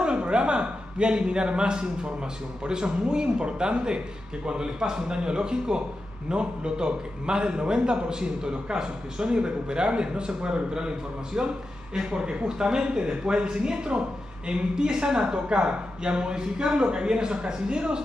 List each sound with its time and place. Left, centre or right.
0.0 s a sound: right
2.6 s a man's voice: right
11.9 s a man's voice: right